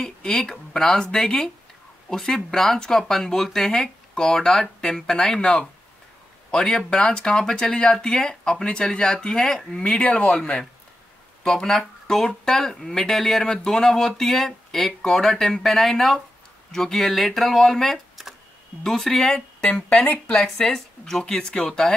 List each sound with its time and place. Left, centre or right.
0.0 s speech: centre
19.6 s speech: left
20.4 s speech: centre